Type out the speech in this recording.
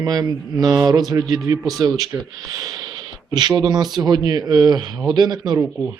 Маємо на розгляді дві посилочки. Прийшло до нас сьогодні годинник на руку.